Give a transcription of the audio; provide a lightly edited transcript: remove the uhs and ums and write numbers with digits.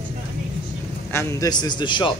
And this is the shop.